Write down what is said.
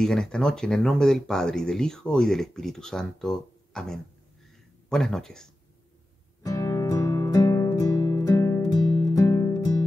En esta noche, en el nombre del Padre, y del Hijo, y del Espíritu Santo. Amén. Buenas noches.